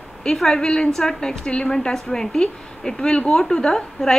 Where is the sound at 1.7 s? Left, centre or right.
Centre.